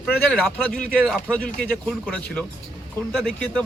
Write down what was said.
আপনারা জানেন আফরাজুলকে যে খুন করেছিল, খুনটা দেখিয়ে তো